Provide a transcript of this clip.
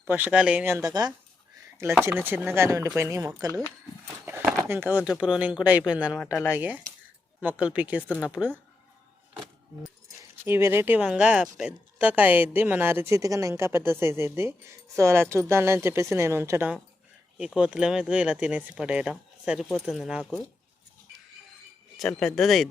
పోషకాలు ఏమి అందక ఇలా చిన్న చిన్నగానే ఉండిపోయినాయి మొక్కలు. ఇంకా కొంచెం ప్రూనింగ్ కూడా అయిపోయింది అనమాట. అలాగే మొక్కలు పీకేస్తున్నప్పుడు ఈ వెరైటీ వంగ పెద్ద కాయ అయిద్ది, మన అరచేతి కన్నా ఇంకా పెద్ద సైజ్ అయిద్ది. సో అలా చూద్దాంలే అని చెప్పేసి నేను ఉంచడం, ఈ కోతులేమో ఇదిగో ఇలా తినేసి పడేయడం సరిపోతుంది నాకు. చాలా పెద్దది.